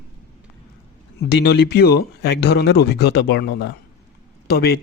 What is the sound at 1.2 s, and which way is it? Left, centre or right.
A man's voice, left.